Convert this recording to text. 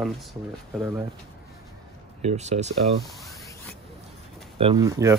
So we have better light. Here size L. Then you have